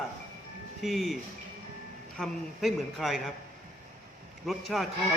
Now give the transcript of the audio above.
ที่ ทำไม่เหมือนใครครับ รสชาติเขา